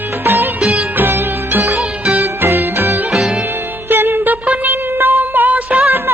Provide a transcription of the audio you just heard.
ఎందుకు నిన్ను మోసానో?